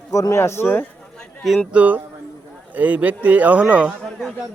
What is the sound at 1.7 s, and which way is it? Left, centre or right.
Speech, right.